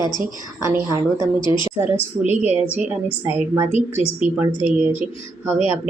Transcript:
છે અને હાંડવો તમે જોઈ શકો, સરસ ફૂલી ગયા છે અને સાઈડમાંથી ક્રિસ્પી પણ થઈ ગયો છે. હવે આપણે